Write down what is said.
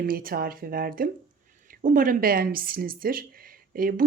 Yemeği tarifi verdim. Umarım beğenmişsinizdir. Bu